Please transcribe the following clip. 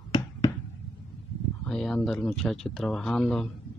Ahí anda el muchacho trabajando.